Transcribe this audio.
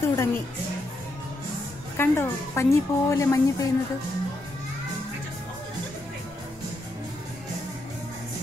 തുടങ്ങി. കണ്ടോ പഞ്ഞി പോലെ മഞ്ഞ് പെയ്യുന്നത്.